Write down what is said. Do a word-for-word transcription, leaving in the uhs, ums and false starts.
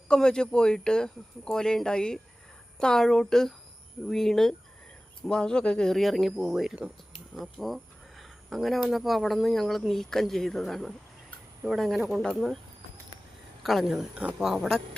പൊക്കം വെച്ച് പോയിട്ട് കൊലയുണ്ടായി താഴോട്ട് വീണ് വാസമൊക്കെ കയറി ഇറങ്ങി പോവുമായിരുന്നു. അപ്പോൾ അങ്ങനെ വന്നപ്പോൾ അവിടെ നിന്ന് ഞങ്ങൾ നീക്കം ചെയ്തതാണ് ഇവിടെ അങ്ങനെ കൊണ്ടുവന്ന് കളഞ്ഞത്. അപ്പോൾ അവിടെ.